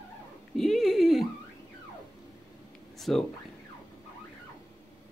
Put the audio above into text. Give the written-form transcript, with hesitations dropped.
Yee. So.